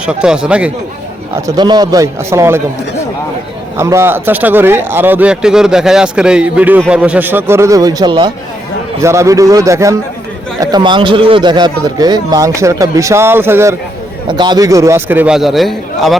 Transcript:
শক্ত আছে নাকি? আচ্ছা, ধন্যবাদ ভাই, আসসালামু আলাইকুম। আমরা চেষ্টা করি আরও দুই একটি করে দেখাই, আজকের এই ভিডিও পর্ব শেষ করে দেবো ইনশাল্লাহ। যারা ভিডিও করে দেখেন, একটা মাংসের গরু দেখায় আপনাদেরকে, মাংসের একটা বিশাল সাইজের গাভী গরু আজকের এই বাজারে। আমার।